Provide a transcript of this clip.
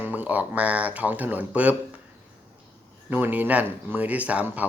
มึงออกมาท้องถนนปุ๊บ นู่นนี่นั่น มือที่สามเผา